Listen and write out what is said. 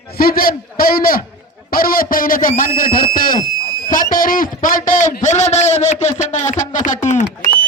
Season पहिलं, पर्व पहिल्याचा मानकरी ठरतोय सातेरी स्पार्टन. जोरदार संघ या संघासाठी.